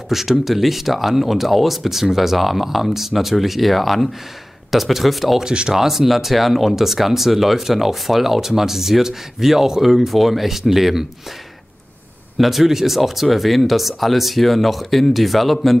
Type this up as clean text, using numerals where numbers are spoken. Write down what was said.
Bestimmte Lichter an und aus, beziehungsweise am Abend natürlich eher an. Das betrifft auch die Straßenlaternen und das Ganze läuft dann auch voll automatisiert, wie auch irgendwo im echten Leben. Natürlich ist auch zu erwähnen, dass alles hier noch in Development